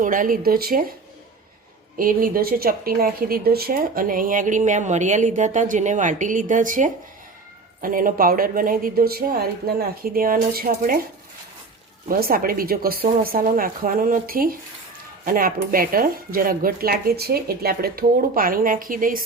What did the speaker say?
Soda લીધો છે, એ લીધો છે, ચપટી નાખી દીધો છે. અને અહીંયા આગળ મેં આ મરિયા લીધા હતા, જેને વાટી લીધા છે અને એનો પાવડર બનાવી દીધો છે. આ રીતના નાખી દેવાનો છે આપણે. બસ, આપણે બીજો કશો મસાલો નાખવાનો નથી. અને આપણું બેટર જરા ઘટ લાગે છે એટલે આપણે થોડું પાણી નાખી દઈશું.